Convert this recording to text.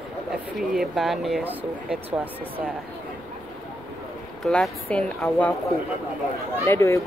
Afriyie Barnieh so ɛtoa so saa. Gladson Awako. Ne de ɔyɛ.